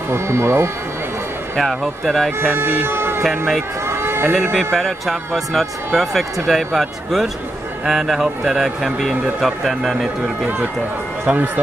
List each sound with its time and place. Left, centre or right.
0.1 s speech: right
1.6 s speech: centre
2.4 s speech: right
3.3 s speech: centre
3.8 s run: right
4.7 s a man's voice: centre
11.2 s a man's voice: right